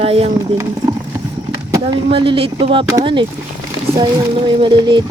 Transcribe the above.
Sayang din. Daming maliliit pa papahan eh. Sayang na may maliliit.